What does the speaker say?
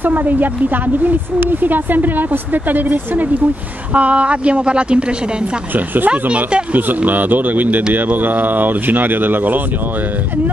Somma degli abitanti, quindi significa sempre la cosiddetta degressione di cui abbiamo parlato in precedenza. Cioè, scusa, la torre quindi è di epoca originaria della colonia? O è...